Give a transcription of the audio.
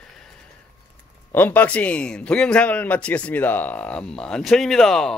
언박싱 동영상을 마치겠습니다. 만천입니다.